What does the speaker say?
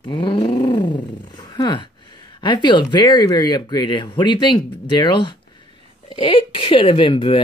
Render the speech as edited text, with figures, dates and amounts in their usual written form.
Huh. I feel very, very upgraded. What do you think, Daryl? It could have been better.